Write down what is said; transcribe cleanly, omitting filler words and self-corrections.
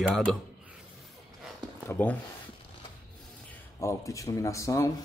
Tá bom? Ó, o kit de iluminação.